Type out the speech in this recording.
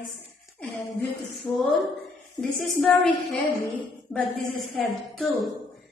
And beautiful. This is very heavy, but this is heavy too.